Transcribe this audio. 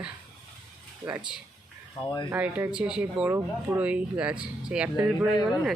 গাছ। আর এটা হচ্ছে সেই বড় বড়ই গাছ, সেই অ্যাপেল বড়ই বলে না।